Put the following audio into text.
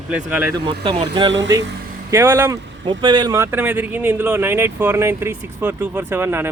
Replace కాలేదు, మొత్తం original ఉంది. కేవలం 30,000 మాత్రమే తిరిగింది. ఇందులో 9849364247 నా.